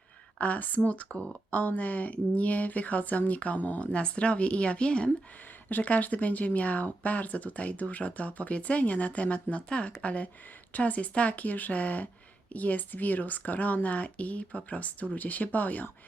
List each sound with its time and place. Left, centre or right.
0.3 s speech: left
1.1 s speech: left
1.5 s speech: left
3.9 s speech: left
5.6 s speech: left